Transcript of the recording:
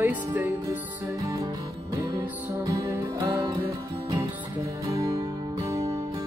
Stay the same. Maybe someday I will understand.